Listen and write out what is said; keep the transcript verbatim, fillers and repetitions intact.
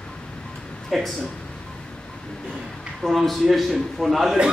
Accent, pronunciation, phonology.